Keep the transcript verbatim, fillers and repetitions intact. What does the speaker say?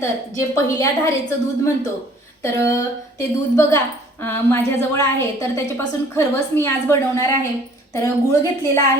तर जे पहिल्या धारेचं दूध म्हणतो, तर ते दूध बघा माझ्याजवळ आहे. तर त्याच्यापासून खरवस मी आज बनवणार आहे. तर गूळ घेतलेला आहे.